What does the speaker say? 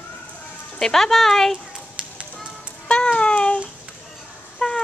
Say bye-bye. Bye. Bye.